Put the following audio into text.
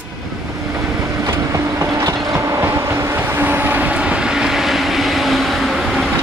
(no speech)